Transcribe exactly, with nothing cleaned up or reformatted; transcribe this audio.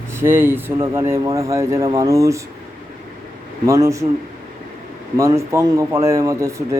সেই স্লোগানে মনে হয় যেন মানুষ মানুষ মানুষ পঙ্গপালের মতো ছুটে।